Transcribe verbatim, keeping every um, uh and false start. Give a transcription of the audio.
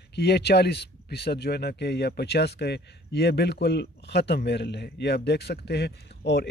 कि ये चालीस फीसद जो है ना कि या पचास का है, ये बिल्कुल ख़त्म वायरल है, ये आप देख सकते हैं। और।